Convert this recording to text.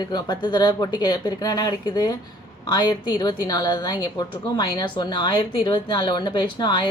இருக்கிறோம். 10 தடவை போட்டு பெருக்கினா என்ன கிடைக்குது? 1024. அதுதான் இங்கே போட்டிருக்கோம். -1. 1024 1 போயிடுச்சுன்னா.